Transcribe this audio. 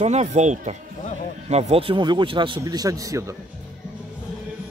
Só na volta. Na volta vocês vão ver a quantidade de subida e descida.